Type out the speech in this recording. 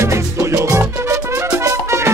Visto yo.